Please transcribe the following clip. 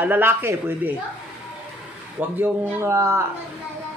Lalaki, pwede. Huwag yung